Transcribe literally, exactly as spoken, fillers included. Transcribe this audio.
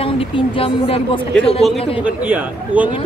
Yang dipinjam dari bos kecil. Jadi uang itu bukan, iya, uang itu.